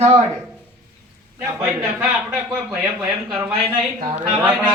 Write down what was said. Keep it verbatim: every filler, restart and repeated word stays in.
થવા દે. લે ભાઈ ડખા આપણે કોઈ ભય ભયમ કરવાય નહીં, તારે. ખાવાય નહીં.